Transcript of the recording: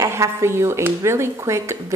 I have for you a really quick